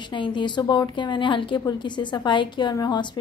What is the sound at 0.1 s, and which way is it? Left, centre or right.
A woman's voice, left.